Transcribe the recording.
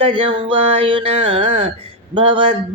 వాయునా.